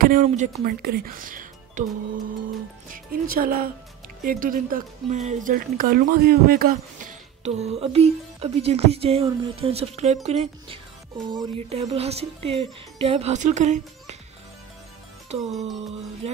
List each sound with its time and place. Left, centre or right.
0.0 s speech: right
2.9 s speech: right
15.2 s music: centre